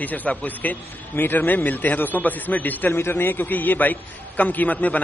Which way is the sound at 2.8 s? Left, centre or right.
Left.